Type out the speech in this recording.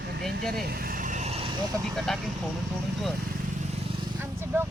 Danger आहे, डोकं बिकं टाकीन फोडून तोडून तू. आमचं डोकं.